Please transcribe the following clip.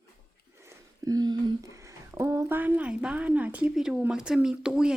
โอ้บ้านหลายบ้านอ่ะ ที่ไปดูมักจะมีตู้